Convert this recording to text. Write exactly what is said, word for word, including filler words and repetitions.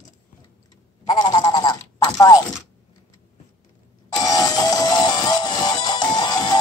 No, no, no, no, no, no, no. Pakoy.